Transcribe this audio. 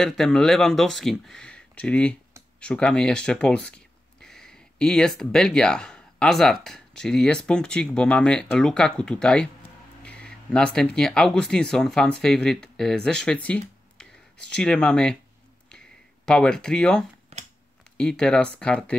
Robertem Lewandowskim, czyli szukamy jeszcze Polski. I jest Belgia, Hazard, czyli jest punkcik, bo mamy Lukaku tutaj. Następnie Augustinsson, fans favorite ze Szwecji. Z Chile mamy Power Trio. I teraz karty.